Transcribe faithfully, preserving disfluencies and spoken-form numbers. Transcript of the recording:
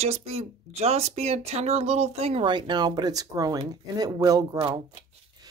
Just be, just be a tender little thing right now, but it's growing, and it will grow.